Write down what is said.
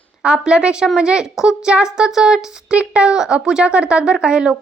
आपल्यापेक्षा म्हणजे खूप जास्तच स्ट्रिक्ट पूजा करतात बरं का हे लोक.